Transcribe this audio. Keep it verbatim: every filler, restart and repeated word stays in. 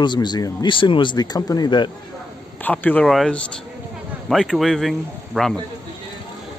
Museum. Nissin was the company that popularized microwaving ramen.